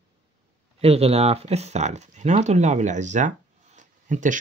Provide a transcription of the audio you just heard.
الغلاف الثالث. هنا طلاب الأعزاء أنت.